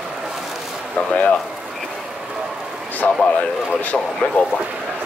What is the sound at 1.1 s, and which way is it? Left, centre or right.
Speech, left.